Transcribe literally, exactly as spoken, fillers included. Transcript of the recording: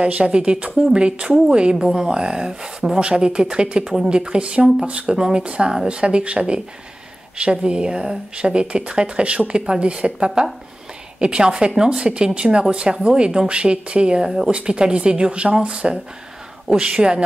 J'avais des troubles et tout, et bon, euh, bon, j'avais été traitée pour une dépression parce que mon médecin savait que j'avais, j'avais, euh, j'avais été très très choquée par le décès de papa. Et puis en fait non, c'était une tumeur au cerveau et donc j'ai été euh, hospitalisée d'urgence euh, au C H U à